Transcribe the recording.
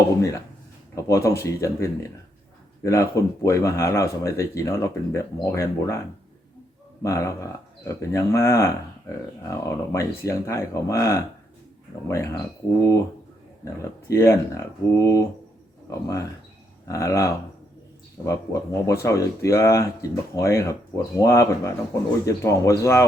ผมนี่ล่ะเฒ่าพ่อทองศรีจันทร์เพ็ญนี่ล่ะ เวลาคนป่วยมาหาเราสมัยแต่กี้เนาะเราเป็นแบบหมอแผนโบราณ มาแล้วก็เป็นหยังมา เอาดอกไม้เสียงท้ายเข้ามา ดอกไม้หาคู่ นะครับเทียนหาคู่เข้ามาหาเรา ว่าปวดหัวบ่เศร้าจักเทื่อกินบักหอยครับ ปวดหัวเพิ่นว่าบางคนโอ้ยเจ็บท้องบ่เศร้า